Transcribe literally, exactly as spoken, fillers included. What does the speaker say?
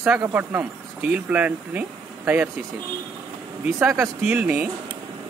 Visakhapatnam steel ప్లాంట్ని తయారు చేసేది. విశాఖ స్టీల్ని.